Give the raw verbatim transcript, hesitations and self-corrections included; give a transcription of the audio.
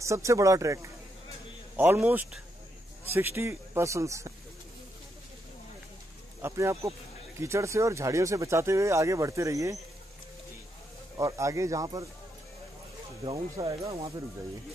सबसे बड़ा track, almost sixty percent. अपने आप को कीचड़ से और झाड़ियों से बचाते हुए आगे बढ़ते रहिए और आगे जहाँ पर ग्राउंड सा आएगा वहाँ पे रुक जाइए।